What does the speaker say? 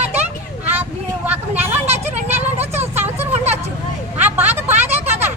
అయితే ఒక నెల ఉండొచ్చు, 2 నెలలు ఉండొచ్చు, ఒక సంవత్సరం ఉండొచ్చు. ఆ బాధ బాధే కదా.